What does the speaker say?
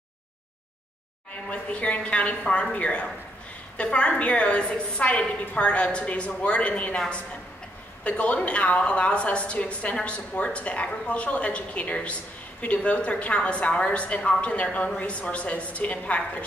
I am with the Huron County Farm Bureau. The Farm Bureau is excited to be part of today's award and the announcement. The Golden Owl allows us to extend our support to the agricultural educators who devote their countless hours and often their own resources to impact their